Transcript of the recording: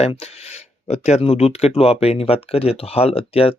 Time અત્યારનું દૂધ કેટલું આપે એની વાત કરીએ તો હાલ અત્યાર.